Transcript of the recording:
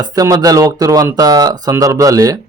ರಸ್ತೆ ಮಧ್ಯದಲ್ಲಿ ಹೋಗ್ತಿರುವಂಥ ಸಂದರ್ಭದಲ್ಲಿ.